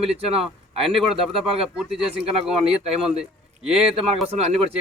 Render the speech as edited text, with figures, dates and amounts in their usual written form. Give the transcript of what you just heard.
ఇచ్చానో అన్నీ కూడా దెబ్బదెబ్బలుగా పూర్తి చేసి ఇంకా నాకు 1 year time ఉంది. ఏ అయితే మనకు వస్తుందో అన్ని కూడా.